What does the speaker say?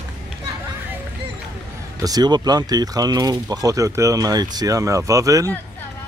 את הסיור בפלנטי התחלנו פחות או יותר מהיציאה מהוואבל.